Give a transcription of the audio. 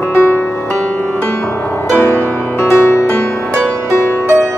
(no speech)